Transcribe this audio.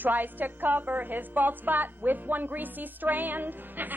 Tries to cover his bald spot with one greasy strand.